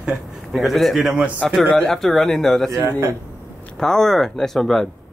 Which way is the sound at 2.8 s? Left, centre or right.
Right.